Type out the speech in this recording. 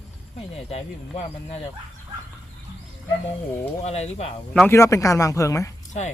ไม่แน่ใจพี่ผมว่ามันน่าจะโมโหอะไรหรือเปล่า น้องคิดว่าเป็นการวางเพลิงไหม ใช่